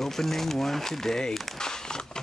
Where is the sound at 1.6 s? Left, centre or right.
Centre.